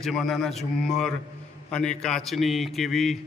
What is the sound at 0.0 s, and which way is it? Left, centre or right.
A man's voice, centre.